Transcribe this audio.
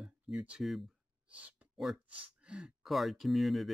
YouTube sports card community.